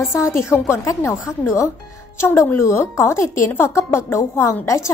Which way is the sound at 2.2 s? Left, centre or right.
Left.